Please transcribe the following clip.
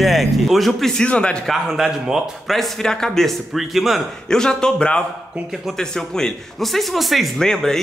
Jack. Hoje eu preciso andar de carro, andar de moto pra esfriar a cabeça, porque, mano, eu já tô bravo com o que aconteceu com ele. Não sei se vocês lembram aí.